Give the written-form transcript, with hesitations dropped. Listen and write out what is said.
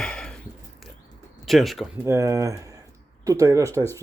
Ciężko. Tutaj reszta jest.